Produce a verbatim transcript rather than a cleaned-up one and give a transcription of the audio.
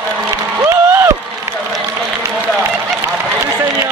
Woo!